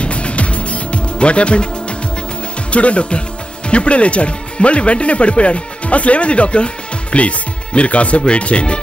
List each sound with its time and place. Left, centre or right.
0.0 s music: left
2.7 s speech: left